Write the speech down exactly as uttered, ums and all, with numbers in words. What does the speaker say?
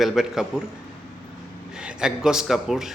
Velvet কাপড়, এক গজ কাপড়।